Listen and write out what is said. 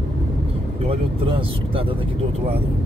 E olha o trânsito que tá dando aqui do outro lado.